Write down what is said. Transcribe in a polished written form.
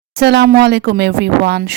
আসসালামু আলাইকুম এভরিওয়ান।